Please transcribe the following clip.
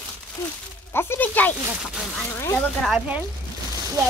That's a big giant unicorn, by the way. That we're gonna open? Yeah.